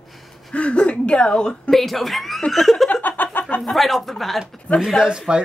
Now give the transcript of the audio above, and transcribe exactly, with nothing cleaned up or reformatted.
Go. Beethoven. Right off the bat. When you guys fight.